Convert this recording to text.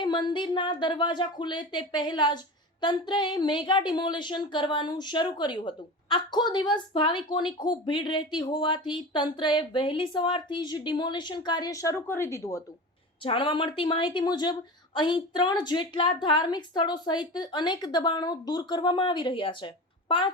મંદિરના દરવાજા ખુલે તે પહેલા જ તંત્રએ મેગા ડિમોલેશન કરવાનું શરૂ કર્યું હતું. આખો દિવસ ભાવિકોની ખૂબ ભીડ રહેતી હોવાથી તંત્રએ વહેલી સવારથી જ ડિમોલેશન કાર્ય શરૂ કરી દીધું હતું. જાણવા મળતી માહિતી મુજબ, અહીં ત્રણ જેટલા ધાર્મિક સ્થળો સહિત અનેક દબાણો દૂર કરવામાં આવી રહ્યા છે. 5.